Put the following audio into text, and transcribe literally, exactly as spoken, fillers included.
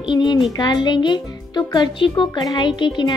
इन्हें निकाल लेंगे। तो करची को कढ़ाई के किनारे।